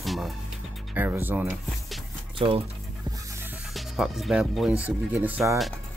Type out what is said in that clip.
From Arizona. So let's pop this bad boy and see what we get inside.